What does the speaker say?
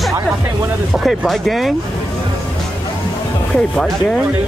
Okay, bike gang. Okay, bike gang.